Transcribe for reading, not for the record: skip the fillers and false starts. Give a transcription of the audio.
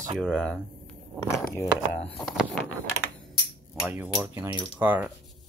While you're working on your car.